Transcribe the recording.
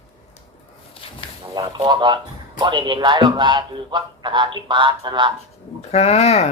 นั่นล่ะพ่อก็พ่อได้เรียนหลายดอกลาถือว่า50 บาทนั่นล่ะ ค่ะ